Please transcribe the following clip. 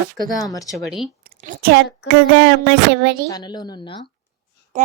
చక్కగా అమర్చబడి చక్కగా అమర్చబడి తనలోనున్న.